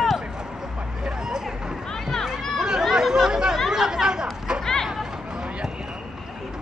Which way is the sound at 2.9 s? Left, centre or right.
Centre.